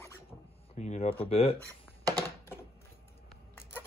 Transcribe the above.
Clean it up a bit.